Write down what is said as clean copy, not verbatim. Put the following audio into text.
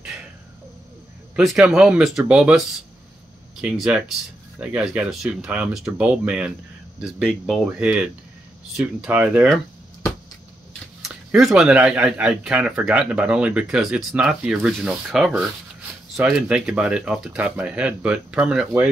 Please come home, Mr. Bulbous. King's X. That guy's got a suit and tie on Mr. Bulbman. This big bulb head. Suit and tie there. Here's one that I'd kind of forgotten about only because it's not the original cover. So I didn't think about it off the top of my head. But Permanent Wave.